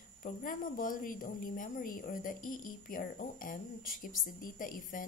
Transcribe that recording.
Programmable read-only memory, or the EEPROM, which keeps the data event